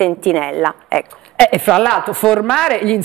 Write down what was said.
Sentinella. Ecco. E fra l'altro formare gli